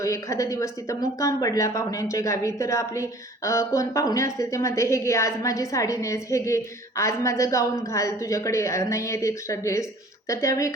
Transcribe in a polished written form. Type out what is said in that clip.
एखादा दिवस तिथं मुक्काम पडला पाहुण्यांच्या गावी, तर आपली कोण पाहुणे असतील ते म्हणते, "हे घे, आज माझी साडी नेस, हे घे, आज माझं गाऊन घाल, तुझ्याकडे नाही आहेत एक्स्ट्रा ड्रेस." तर त्यावेळी.